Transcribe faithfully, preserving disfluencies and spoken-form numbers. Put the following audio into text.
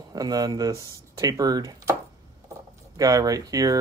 And then this tapered guy right here.